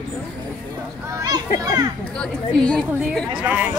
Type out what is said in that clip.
Die moe geleerd.